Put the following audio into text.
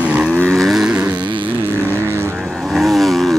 (no speech)